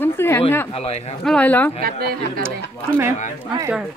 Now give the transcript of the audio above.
มันคือแข็งครับ โอ้ยอร่อยครับ อร่อยเหรอ กัดเลยค่ะ กัดเลย ใช่ไหม หวาน จ้ะ